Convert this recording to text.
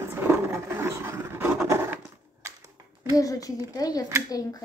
Ես չգիտեի, ես գիտեի ինքը։